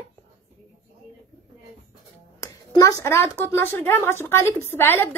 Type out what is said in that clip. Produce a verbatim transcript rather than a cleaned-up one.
اثناش رادكو اثناش غرام غتبقى لك ب سبعة آلاف.